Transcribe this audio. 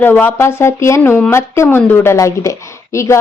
ವಾಪಸಾತಿಯನ್ನು ಮತ್ತೆ ಮುಂದೂಡಲಾಗಿದೆ. ಈಗ.